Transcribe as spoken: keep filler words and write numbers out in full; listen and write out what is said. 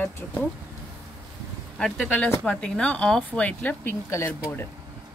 இருக்கும். அடுத்த கலர்ஸ் பார்த்தீங்கன்னா ஆஃப் ஒயிட்டில் pink colour border.